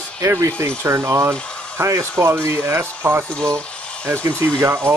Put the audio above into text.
Everything turned on, highest quality as possible. As you can see, we got all